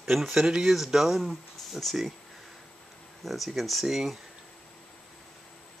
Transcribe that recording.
Infinity is done. Let's see. As you can see,